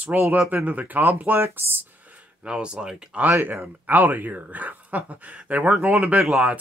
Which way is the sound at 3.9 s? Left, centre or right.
Right.